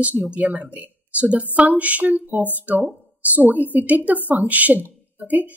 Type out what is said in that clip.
Nuclear membrane. So the function of the, so if we take the function, okay,